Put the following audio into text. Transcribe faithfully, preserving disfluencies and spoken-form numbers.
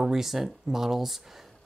Recent models.